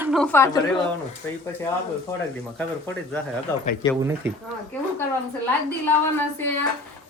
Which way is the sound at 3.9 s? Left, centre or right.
Centre.